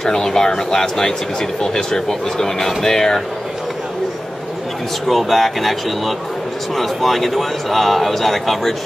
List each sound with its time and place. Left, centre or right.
0.0 s speech: centre
5.0 s speech: centre